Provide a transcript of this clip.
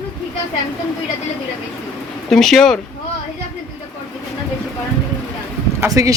ঠিক আছে, আমি তো দুইটা দিলে দুইটা বেশি। তুমি শিওর? হ্যাঁ, এই যে আপনি দুইটা পর দিবেন না, বেশি করেন দুইটা। আছে কি?